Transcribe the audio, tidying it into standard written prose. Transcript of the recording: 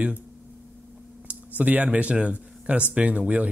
So the animation of kind of spinning the wheel here.